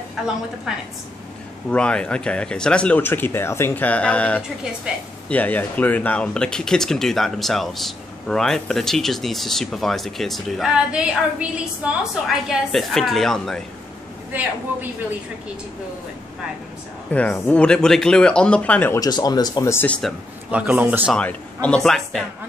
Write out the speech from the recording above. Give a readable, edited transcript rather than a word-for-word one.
Along with the planets. Right, okay. So that's a little tricky bit. I think... That would be the trickiest bit. Yeah, gluing that on. But the kids can do that themselves, right? But the teachers need to supervise the kids to do that. They are really small, so I guess... Bit fiddly, aren't they? They will be really tricky to glue it by themselves. Yeah. Would they glue it on the planet or just on the system? Like along the side? On the black bit? On